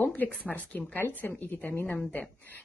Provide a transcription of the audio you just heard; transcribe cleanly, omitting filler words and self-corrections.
Комплекс с морским кальцием и витамином D.